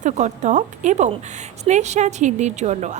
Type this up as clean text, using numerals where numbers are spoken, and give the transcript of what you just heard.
স্বাস্থ্যকর ত্বক এবং শ্লেষ্মা ঝিল্লির জন্য।